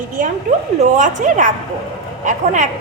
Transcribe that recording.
Medium to low আছে রাখবো। এখন।